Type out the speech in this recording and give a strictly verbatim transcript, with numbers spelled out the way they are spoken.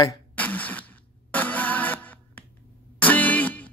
See.